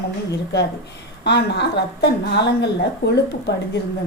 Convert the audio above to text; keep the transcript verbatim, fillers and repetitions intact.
இருக்காது. ஆனால் ரத்த நாளங்களில் கொழுப்பு படிஞ்சிருந்ததுன்னா.